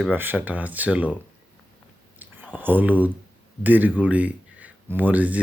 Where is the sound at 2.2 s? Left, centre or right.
Right.